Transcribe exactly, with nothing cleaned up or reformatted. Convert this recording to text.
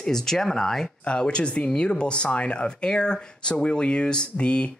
Is Gemini, uh, which is the mutable sign of air. So we will use the